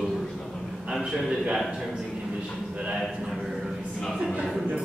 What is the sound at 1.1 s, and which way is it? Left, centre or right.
Speech, centre.